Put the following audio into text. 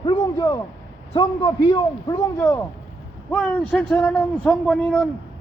불공정, 선거 비용 불공정을 실천하는 선관위는.